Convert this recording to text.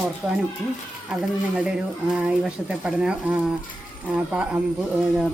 ഓർക്കാനും അവിടെ നിന്ന് നിങ്ങളുടെ ഒരു ഈ വർഷത്തെ പഠന.